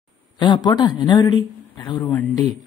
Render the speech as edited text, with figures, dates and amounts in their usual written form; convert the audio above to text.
അപ്പോട്ടാ എന്നാ പരിപാടി? എടാ ഒരു വണ്ടി.